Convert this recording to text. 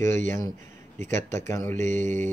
Yang dikatakan oleh.